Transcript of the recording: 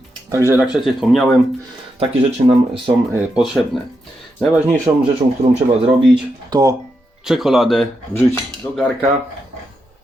Także jak wcześniej wspomniałem, takie rzeczy nam są potrzebne. Najważniejszą rzeczą, którą trzeba zrobić, to czekoladę wrzucić do garka.